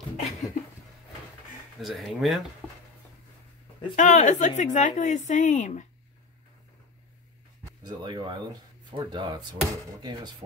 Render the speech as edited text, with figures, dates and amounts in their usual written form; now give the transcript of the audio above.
Is it Hangman? Oh, this looks exactly the same. Is it Lego Island? 4 dots. What game has 4?